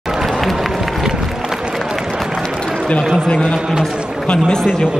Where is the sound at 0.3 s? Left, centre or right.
Centre.